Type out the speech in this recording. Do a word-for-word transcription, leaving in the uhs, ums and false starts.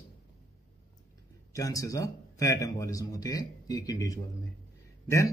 Chances of fat embolism होते हैं एक इंडिविजुअल में। Then.